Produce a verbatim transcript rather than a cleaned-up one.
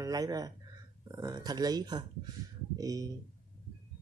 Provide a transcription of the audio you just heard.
Lấy ra uh, thanh lý ha. Thì.